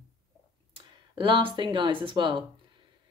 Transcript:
Last thing, guys, as well.